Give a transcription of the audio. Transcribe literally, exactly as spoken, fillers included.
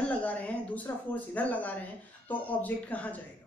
लगा रहे हैं, दूसरा फोर्स इधर लगा रहे हैं, तो ऑब्जेक्ट कहाँ जाएगा?